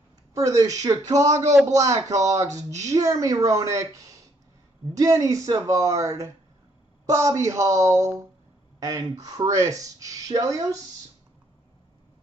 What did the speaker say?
For the Chicago Blackhawks, Jeremy Roenick, Denny Savard, Bobby Hull, and Chris Chelios.